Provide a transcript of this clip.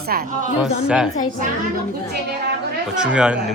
쌀. 쌀. 뭐 중요한.